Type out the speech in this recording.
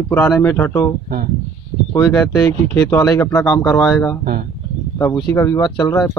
पुराने में हटो, कोई कहते हैं कि खेत वाला ही अपना काम करवाएगा, तब उसी का विवाद चल रहा है।